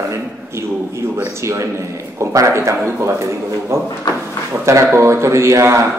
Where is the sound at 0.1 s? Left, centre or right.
Right.